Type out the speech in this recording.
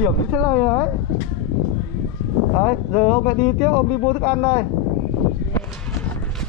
Điểm như thế này đấy. Đấy, giờ ông lại đi tiếp, ông đi mua thức ăn đây.